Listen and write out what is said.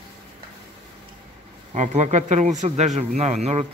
А плакаттар болса, даже мына Нұр.